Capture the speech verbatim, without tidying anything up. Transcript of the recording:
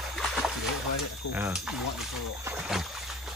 Dulu aku Ah. Muat itu.